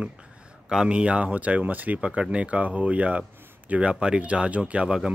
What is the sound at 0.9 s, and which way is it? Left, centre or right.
A man's voice, right.